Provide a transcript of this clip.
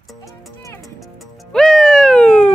And down. Woo!